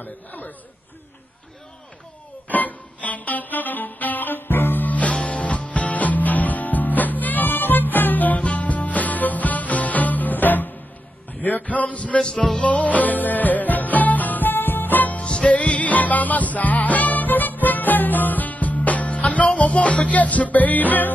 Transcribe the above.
It. Here comes Mr. Loneliness. Stay by my side. I know I won't forget you, baby.